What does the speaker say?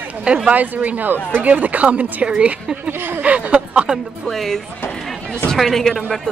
Advisory note, forgive the commentary on the plays. I'm just trying to get Humberto.